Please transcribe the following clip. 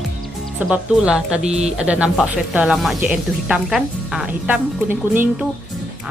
Sebab tu lah tadi ada nampak filter lama JN tu hitam kan? Hitam kuning-kuning tu.